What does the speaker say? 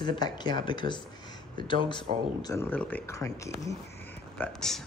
To the backyard because the dog's old and a little bit cranky, but